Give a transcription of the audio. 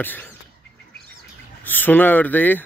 Suna ördeği.